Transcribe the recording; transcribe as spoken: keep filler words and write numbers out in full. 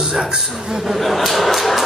ЗАГСу.